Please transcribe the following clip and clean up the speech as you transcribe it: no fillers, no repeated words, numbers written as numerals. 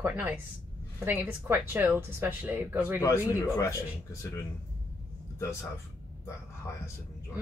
Quite nice. I think if it's quite chilled, especially, it'll go really, really well with fish. Refreshing, considering it does have that high acid and dry.